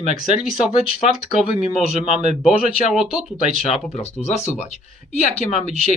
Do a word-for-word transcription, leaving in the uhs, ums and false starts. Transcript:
Serwisowy, czwartkowy, mimo że mamy Boże Ciało, to tutaj trzeba po prostu zasuwać. I jakie mamy dzisiaj